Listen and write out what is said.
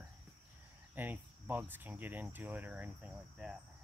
Any bugs can get into it or anything like that.